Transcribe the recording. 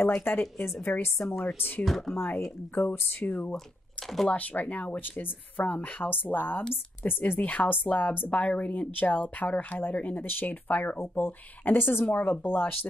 I like that it is very similar to my go-to blush right now, which is from Haus Labs. This is the Haus Labs Bioradiant Gel Powder Highlighter in the shade Fire Opal. And this is more of a blush.